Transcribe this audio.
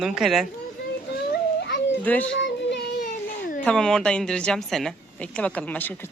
Karen. Dur. Tamam, oradan indireceğim seni. Bekle bakalım, başka.